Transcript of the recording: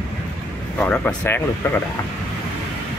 Còn rất là sáng luôn, rất là đã.